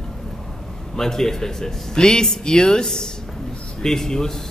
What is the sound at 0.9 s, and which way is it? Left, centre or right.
A man's voice, centre.